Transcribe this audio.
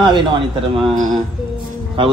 වෙනවා නිතරම.